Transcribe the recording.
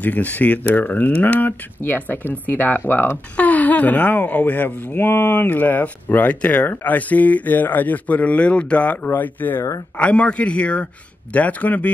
If you can see it there or not. Yes, I can see that well. So now all we have is one left right there. I see that I just put a little dot right there. I mark it here. That's going to be